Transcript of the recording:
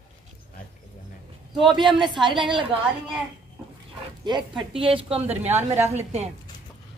तो अभी हमने सारी लाइनें लगा ली हैं। ये एक फट्टी है, इसको हम दरमियान में रख लेते हैं।